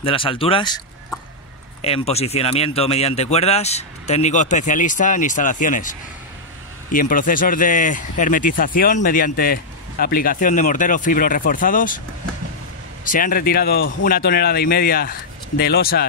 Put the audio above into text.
De las alturas, en posicionamiento mediante cuerdas, técnico especialista en instalaciones y en procesos de hermetización mediante aplicación de morteros fibroreforzados. Se han retirado 1,5 toneladas de losas.